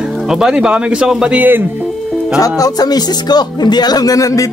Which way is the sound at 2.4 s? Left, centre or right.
Left.